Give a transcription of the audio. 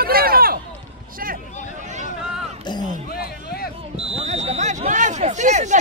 Gremo! Še! Imaš ga, imaš ga, še,